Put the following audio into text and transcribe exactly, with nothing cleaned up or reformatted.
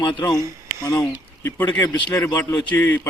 మాత్రం మనం ఇప్పటికే బిస్లరీ బాటిల్ వచ్చి.